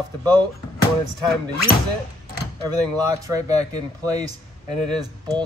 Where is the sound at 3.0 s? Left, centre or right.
Centre.